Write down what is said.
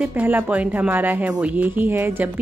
पहला पॉइंट हमारा है वो यही है, जब भी